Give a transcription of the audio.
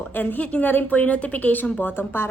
And hit nyo na rin po yung notification button para